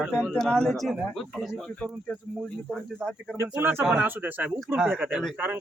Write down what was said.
त्या नाल्याची ना केजीपी करून त्याचं मोजणी करून त्याचं अतिक्रमण ते कुणाचं पण असू द्या साहेब, उकरून फेका त्याला, कारण.